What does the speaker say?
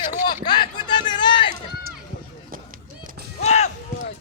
Как вы там играете? Оп!